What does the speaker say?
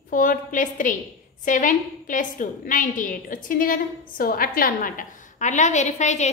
4 + 3 7 + 2 98 వచ్చింది కదా. సో అట్లా అనమాట. అలా వెరిఫై.